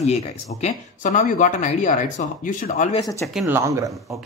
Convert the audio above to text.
A, guys. Okay, so now you got an idea, right? So you should always check in long run. Okay.